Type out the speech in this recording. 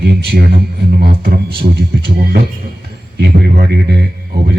ചെയ്യണം എന്ന് മാത്രം സൂചിപ്പിച്ചുകൊണ്ട് ഈ പരിപാടിയുടെ.